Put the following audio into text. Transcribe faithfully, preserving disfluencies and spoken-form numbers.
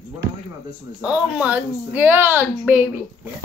What I like about this one is that Oh my god, baby.